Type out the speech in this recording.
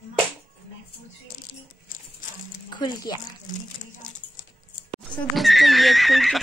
खुल गया। तो दोस्तों ये खुल चुका।